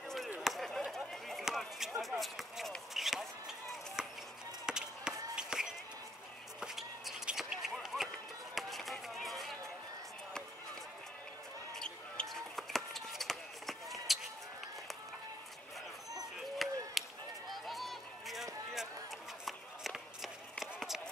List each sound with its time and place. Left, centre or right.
0.4 s chop: centre
2.9 s basketball bounce: centre
4.6 s chop: centre
6.6 s a sound: centre
8.5 s chop: centre
11.7 s basketball bounce: centre
16.3 s a sound: centre